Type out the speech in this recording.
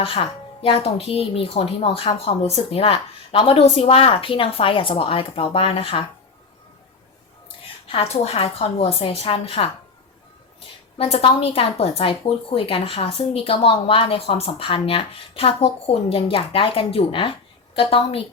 ค่ะ ยากตรงที่มีคนที่มองข้ามความรู้สึกนี้แหละ เรามาดูซิว่าพี่นางฟ้าอยากจะบอกอะไรกับเราบ้างนะคะ Heart to heart conversation ค่ะ มันจะต้องมีการเปิดใจพูดคุยกันนะคะ ซึ่งบีก็มองว่าในความสัมพันธ์เนี้ย ถ้าพวกคุณยังอยากได้กันอยู่นะ ก็ต้องมี